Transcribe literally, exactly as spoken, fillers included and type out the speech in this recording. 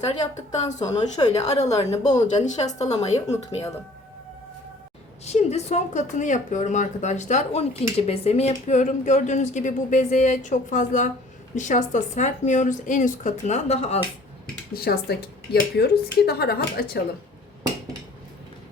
Yaptıktan sonra şöyle aralarını bolca nişastalamayı unutmayalım. Şimdi son katını yapıyorum arkadaşlar. on ikinci bezemi yapıyorum. Gördüğünüz gibi bu bezeye çok fazla nişasta serpmiyoruz. En üst katına daha az nişasta yapıyoruz ki daha rahat açalım.